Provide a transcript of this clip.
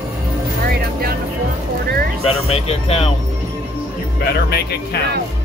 All right, I'm down to 4 quarters. You better make it count. You better make it count. No.